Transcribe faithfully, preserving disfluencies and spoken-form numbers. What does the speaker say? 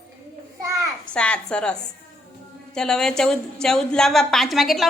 સાત. સાત, સરસ. ચલો, હવે ચૌદ. ચૌદ લાવવા પાંચમાં કેટલા?